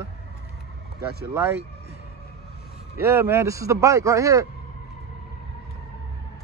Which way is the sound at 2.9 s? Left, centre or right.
Centre.